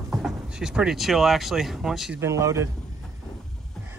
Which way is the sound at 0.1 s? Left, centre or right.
Centre.